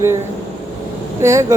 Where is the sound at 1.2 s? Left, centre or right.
Centre.